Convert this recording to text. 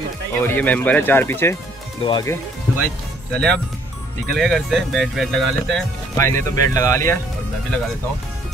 और ये मेंबर है 4 पीछे 2 आगे। तो भाई चले अब निकल गए घर से, बेल्ट वेल्ट लगा लेते हैं। भाई ने तो बेल्ट लगा लिया और मैं भी लगा लेता हूँ।